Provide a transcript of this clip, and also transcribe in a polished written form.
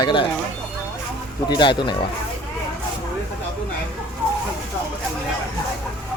ก็ได้ ตู้ที่ได้ตู้ไหนวะ จะเอาตู้ไหน